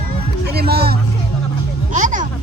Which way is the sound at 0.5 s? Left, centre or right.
Right.